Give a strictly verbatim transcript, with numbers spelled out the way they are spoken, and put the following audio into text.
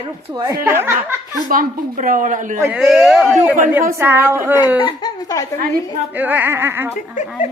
รูปสวย ผู้บังปุ้งโปรละเหลือ โอ้ยเจ๊ ดูคนเขาสวย เออ ไม่ถ่ายตรง อันนี้ นี้ เอออ่ะอ่ะอ่ะ อัน